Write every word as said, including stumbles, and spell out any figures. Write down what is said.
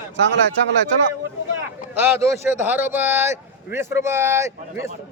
चांगला आहे, चांगला आहे, चला. हा, दोनशे दहा रुपये, वीस रुपये, वीस.